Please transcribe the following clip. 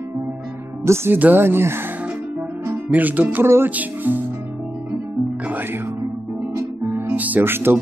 До свидания, между прочим, говорю. Все, что